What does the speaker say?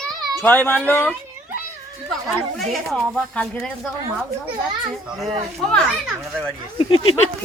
6 মারলো। আবার কালকে থেকে যখন মাল যাচ্ছে।